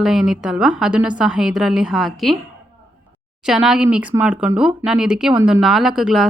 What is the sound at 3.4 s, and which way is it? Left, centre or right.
Speech, centre.